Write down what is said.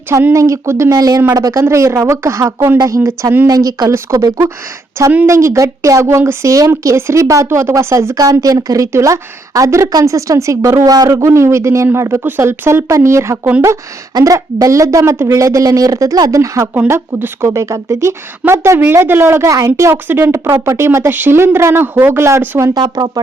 ಚಂದಂಗಿ ಕುದ್ದ ಮೇಲೆ ಏನು ಮಾಡ್ಬೇಕಂದ್ರೆ ಈ ರವಕ್ಕೆ ಹಾಕೊಂಡ ಹಿಂಗೆ ಚಂದಂಗಿ ಕಲಸ್ಕೋಬೇಕು. ಚಂದಂಗಿ ಗಟ್ಟಿ ಆಗುವಂಗೆ ಸೇಮ್ ಕೇಸರಿ ಬಾತು ಅಥವಾ ಸಜ್ಕಾ ಅಂತ ಏನು ಕರಿತೀವಲ್ಲ, ಅದ್ರ ಕನ್ಸಿಸ್ಟೆನ್ಸಿಗೆ ಬರುವವರೆಗೂ ನೀವು ಇದನ್ನ ಏನು ಮಾಡಬೇಕು, ಸ್ವಲ್ಪ ಸ್ವಲ್ಪ ನೀರು ಹಾಕೊಂಡು, ಅಂದ್ರೆ ಬೆಲ್ಲದ ಮತ್ತು ವೀಳ್ಯದೆಲೆ ನೀರು ಇರ್ತೈತಲ್ಲ, ಅದನ್ನ ಹಾಕೊಂಡ ಕುದಿಸ್ಕೋಬೇಕಾಗ್ತೈತಿ. ಮತ್ತು ವೀಳ್ಯದೆಲೆ ಒಳಗೆ ಆಂಟಿ ಆಕ್ಸಿಡೆಂಟ್ ಪ್ರಾಪರ್ಟಿ ಮತ್ತು ಶಿಲೀಂಧ್ರನ ಹೋಗಲಾಡಿಸುವಂಥ ಪ್ರಾಪರ್ಟಿ.